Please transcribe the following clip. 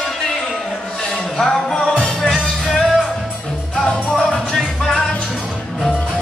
I want a fresh girl. I wanna drink my truth.